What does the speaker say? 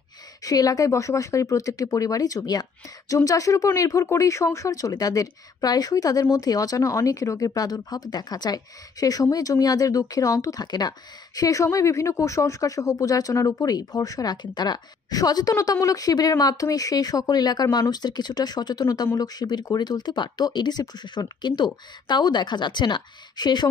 সে এলাকায় বসবাসকারী প্রত্যেকটি পরিবারই জুমিয়া। জুম চাষের উপর নির্ভর করেই সংসার চলে তাদের। প্রায়শই তাদের মধ্যে অজানা অনেক রোগের প্রাদুর্ভাব দেখা যায়। সে সময় জুমিয়াদের দুঃখের অন্ত থাকে না। সে সময় বিভিন্ন কুসংস্কার সহ পূজার্চনার উপরেই ভরসা রাখেন তারা। সচেতনতামূলক শিবিরের মাধ্যমে সেই সকল এলাকার মানুষদের কিছুটা সচেতনতামূলক শিবির গড়ে তুলতে পারত এডিসি প্রশাসন, কিন্তু তাও দেখা যাচ্ছে না। সে।